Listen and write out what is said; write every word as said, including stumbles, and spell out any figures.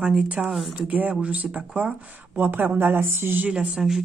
Un état de guerre ou je sais pas quoi. Bon, après, on a la six G, la cinq G.